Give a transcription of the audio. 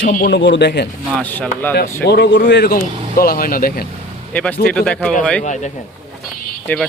সম্পূর্ণ গরু দেখেন। মাশাআল্লাহ দর্শক। বড় গরু এরকম তোলা হয় না দেখেন। এ পাশ থেকে একটু দেখাবো ভাই। ভাই দেখেন। এ পাশ।